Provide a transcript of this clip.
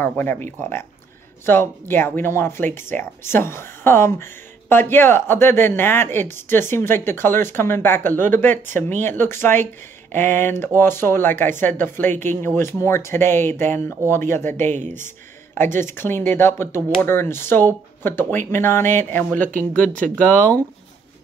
Or whatever you call that. So yeah, we don't want flakes there. So, but yeah, other than that, it just seems like the color's coming back a little bit. To me, it looks like. And also, like I said, the flaking, it was more today than all the other days. I just cleaned it up with the water and the soap, put the ointment on it, and we're looking good to go.